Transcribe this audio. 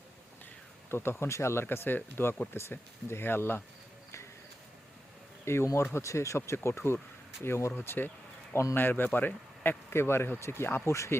তো তখন সে আল্লাহর কাছে দোয়া করতেছে যে হে আল্লাহ, এই ওমর হচ্ছে সবচেয়ে কঠোর, এই ওমর হচ্ছে অন্যায়ের ব্যাপারে একেবারে হচ্ছে কি আপোষহীন।